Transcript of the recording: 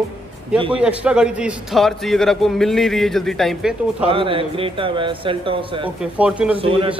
या कोई एक्स्ट्रा गाड़ी चाहिए, थार चाहिए, अगर आपको मिल नहीं रही है जल्दी टाइम पे तो वो थार है, क्रेटा है, सेल्टॉस है, ओके, फॉर्च्यूनर चाहिए।